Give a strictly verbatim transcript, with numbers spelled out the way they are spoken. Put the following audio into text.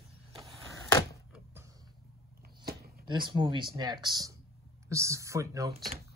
This movie's next. This is Footnote.